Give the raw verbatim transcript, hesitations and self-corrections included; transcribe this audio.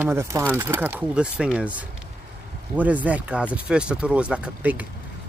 Some of the finds. Look how cool this thing is. What is that, guys? At first I thought it was like a big